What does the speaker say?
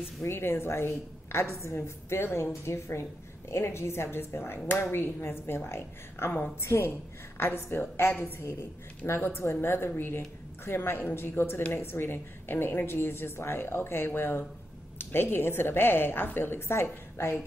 Readings, like, I just been feeling different. The energies have just been like, one reading has been like, I'm on 10. I just feel agitated. And I go to another reading, clear my energy, go to the next reading, and the energy is just like, okay, well, they get into the bag. I feel excited. Like,